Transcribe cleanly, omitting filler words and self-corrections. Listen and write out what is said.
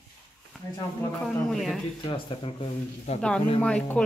Aici am planat, am pregătit astea, pentru că dacă da, nu mai.